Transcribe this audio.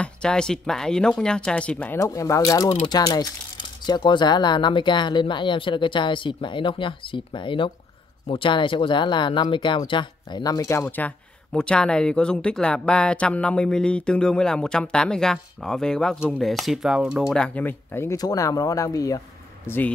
Chai xịt mạ inox nhá, chai xịt mạ inox em báo giá luôn, một chai này sẽ có giá là 50k. Lên mã em sẽ là cái chai xịt mạ inox nhá, xịt mạ inox. Một chai này sẽ có giá là 50k một chai. Đấy, 50k một chai. Một chai này thì có dung tích là 350 ml, tương đương với là 180g. Đó, về các bác dùng để xịt vào đồ đạc nhà mình. Đấy, những cái chỗ nào mà nó đang bị dỉ.